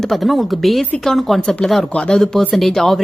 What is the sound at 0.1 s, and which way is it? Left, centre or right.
Speech, centre.